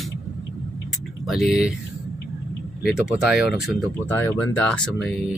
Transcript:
Bali, dito po tayo, nagsundo po tayo banda sa may